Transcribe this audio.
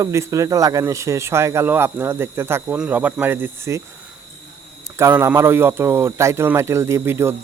ডিসপ্লেটা লাগানো শেষ হয়ে গেল, আপনারা দেখতে থাকুন। রবার্ট মারিয়ে দিচ্ছি, কারণ আমার ওই অত টাইটেল মাইটেল দিয়ে ভিডিও।